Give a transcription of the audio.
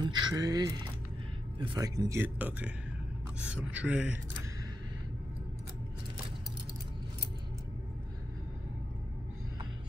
Tray, if I can get, okay, SIM tray.